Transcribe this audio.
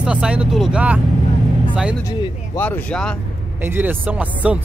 Está saindo do lugar, saindo de Guarujá em direção a Santos.